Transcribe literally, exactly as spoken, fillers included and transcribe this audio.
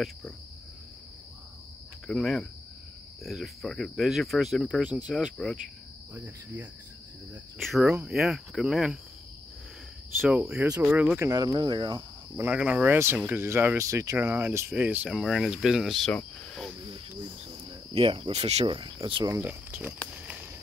Bro. Good man. There's your fucking. There's your first in-person Sasquatch. Right next to the X. See the X? True. Yeah. Good man. So here's what we were looking at a minute ago. We're not gonna harass him because he's obviously trying to hide his face and we're in his business. So. Oh, maybe I should leave him something there. Yeah, but for sure. That's what I'm doing too.